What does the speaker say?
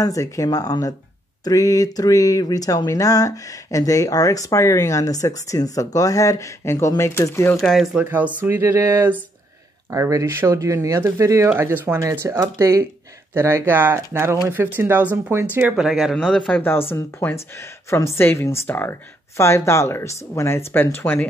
They came out on the 3/3 RetailMeNot, and they are expiring on the 16th. So go ahead and go make this deal, guys. Look how sweet it is. I already showed you in the other video. I just wanted to update that I got not only 15,000 points here, but I got another 5,000 points from Saving Star. $5 when I spend 20